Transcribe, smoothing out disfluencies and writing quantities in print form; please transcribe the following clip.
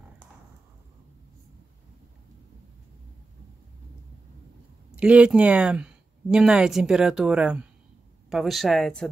Летняя дневная температура повышается.